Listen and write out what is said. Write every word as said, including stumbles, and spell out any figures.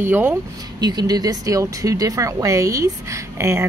Deal. You can do this deal two different ways, and